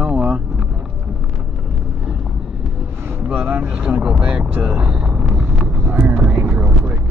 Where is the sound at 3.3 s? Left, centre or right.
Right.